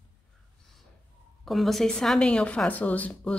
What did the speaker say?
Como vocês sabem, eu faço os